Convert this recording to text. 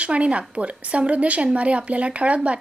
आकाशवाणी नागपूर. समृद्ध शेनमारे आपल्याला ठळक.